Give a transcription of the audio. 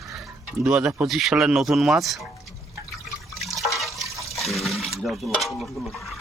2025 সালের নতুন মাছ। যাও, তুলো তুলো তুলো।